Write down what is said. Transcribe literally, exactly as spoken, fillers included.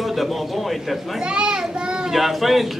De bonbons était plein. Puis à la fin du